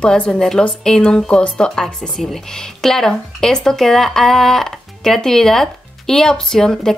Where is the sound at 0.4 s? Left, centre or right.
Centre.